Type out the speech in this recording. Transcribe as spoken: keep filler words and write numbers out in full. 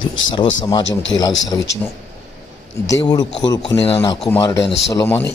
సర్వ సమాజంతో ఇలాగ సెలవిచ్చును, దేవుడు కోరుకుని నా కుమారుడైన సొలొమోను.